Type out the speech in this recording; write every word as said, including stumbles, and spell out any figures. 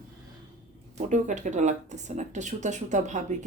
মোটেও ক্যাটক্যাটা লাগতেছে না, একটা সুতা সুতা ভাবে।